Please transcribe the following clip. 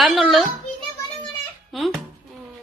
എന്നുള്ളൂ. ഉം.